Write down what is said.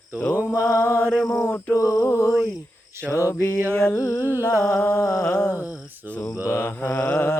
তোমার মুঠোয় সবই আল্লাহ, সুবহানাল্লাহ।